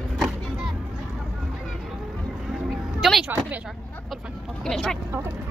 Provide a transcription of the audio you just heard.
Give me a try. Give me a try. Oh, fine. Give me a try. Okay.